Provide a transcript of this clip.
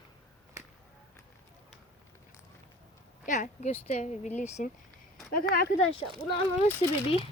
Gel gösterebilirsin. Bakın arkadaşlar, bunu almamın sebebi.